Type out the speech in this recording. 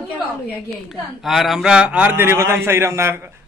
আর আমরা আর দেরি করতাম চাইরাম না।